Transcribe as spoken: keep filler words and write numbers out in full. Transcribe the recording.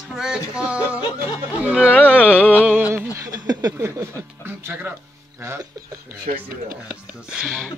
Grateful. No. Okay. Check it out. Yeah. Check it out. As the smoke.